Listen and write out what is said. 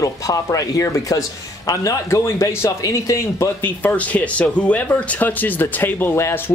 Pop right here because I'm not going based off anything but the first kiss. So whoever touches the table last